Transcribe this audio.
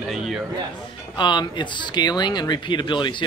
A year? It's scaling and repeatability. So you